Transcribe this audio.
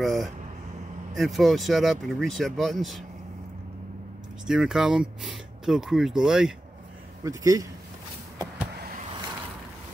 Info setup and the reset buttons. Steering column, tilt cruise delay with the key.